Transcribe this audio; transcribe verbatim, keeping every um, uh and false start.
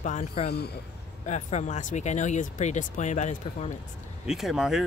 Respond from uh, from last week? I know he was pretty disappointed about his performance. He came out here.